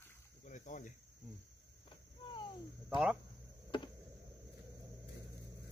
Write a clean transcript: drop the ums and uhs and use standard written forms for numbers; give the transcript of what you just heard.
Con này to nhỉ? Ừ. To lắm.